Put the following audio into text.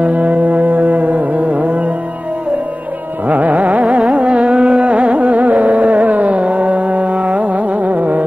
(no speech)